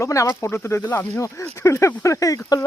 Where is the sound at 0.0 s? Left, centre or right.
Left.